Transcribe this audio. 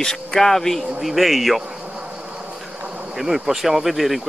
Scavi di Veio, che noi possiamo vedere in